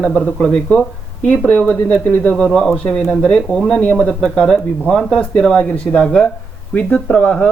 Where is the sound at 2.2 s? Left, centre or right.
Centre.